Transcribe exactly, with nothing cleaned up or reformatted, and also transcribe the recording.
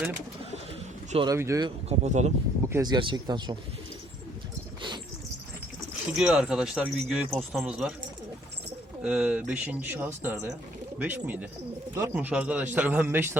Sonra videoyu kapatalım. Bu kez gerçekten son. Şu göğe arkadaşlar, bir göğe postamız var. Ee, beşinci şahıs nerede ya? beş miydi? dörtmüş arkadaşlar, ben beş.